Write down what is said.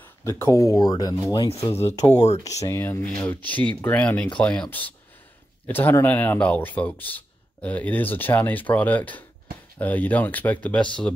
The cord and the length of the torch and, you know, cheap grounding clamps. It's $199, folks. It is a Chinese product. You don't expect the best of the